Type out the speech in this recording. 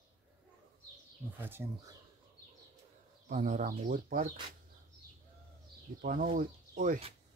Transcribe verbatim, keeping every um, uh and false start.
Nu facem panoramă, ori parc de panouri, ori.